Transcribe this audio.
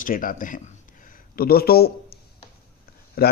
State आते हैं। तो दोस्तों,